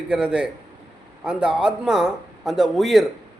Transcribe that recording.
இருக்கிறது. அந்த ஆத்மா, அந்த உயிர்.